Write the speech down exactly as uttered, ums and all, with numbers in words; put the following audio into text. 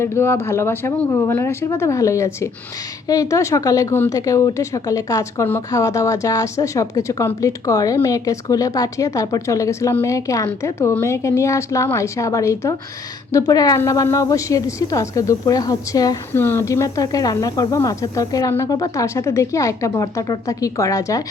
দোয়া, ভালোবাসা এবং ভগবানের আশীর্বাদে ভালোই আছি। এই তো সকালে ঘুম থেকে উঠে সকালে কাজকর্ম, খাওয়া দাওয়া যা আছে সব কিছু কমপ্লিট করে মেয়েকে স্কুলে পাঠিয়ে তারপর চলে গেছিলাম মেয়েকে আনতে। তো মেয়েকে নিয়ে আসলাম, আইসা আবার এই তো দুপুরে রান্না বান্না বসিয়ে দিছি। তো আজকে দুপুরে হচ্ছে ডিমের তরকারি রান্না করব, মাছের তরকারি রান্না করবো, তার সাথে দেখি আরেকটা ভর্তা টর্তা কী করা যায়।